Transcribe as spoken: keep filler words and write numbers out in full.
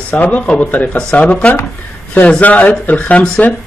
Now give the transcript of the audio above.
السابق أو بالطريقة السابقة، فزائد الخمسة.